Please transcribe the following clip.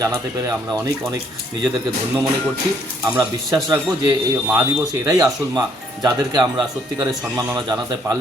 জানাতে পেরে আমরা অনেক অনেক নিজেদেরকে ধন্য মনে করছি। আমরা বিশ্বাস রাখবো যে এই মা দিবসে এরাই আসল মা, যাদেরকে আমরা সত্যিকারের সম্মাননা জানাতে পারলে।